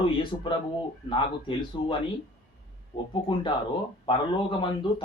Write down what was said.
యేసు ప్రభువు నాకు తెలుసు అని ఒప్పుకుంటారో పరలోకమందు.